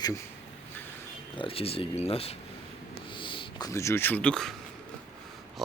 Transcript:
Herkese iyi günler. Kılıcı uçurduk.